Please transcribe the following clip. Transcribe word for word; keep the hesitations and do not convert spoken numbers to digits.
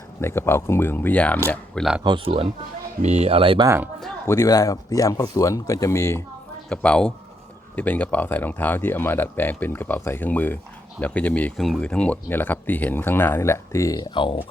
ในกระเป๋าเครื่องมือของพี่ยามเนี่ยเวลาเข้าสวนมีอะไรบ้างปกติเวลาพี่ยามเข้าสวนก็จะมีกระเป๋า ที่เป็นกระเป๋าใส่รองเท้าที่เอามาดัดแปลงเป็นกระเป๋าใส่เครื่องมือ แล้วก็จะมีเครื่องมือทั้งหมดเนี่ยแหละครับที่เห็นข้างหน้านี่แหละที่เอา